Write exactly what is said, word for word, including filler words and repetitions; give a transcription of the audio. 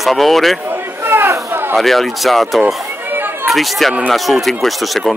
Favore, ha realizzato Cristian Nasuti in questo secondo.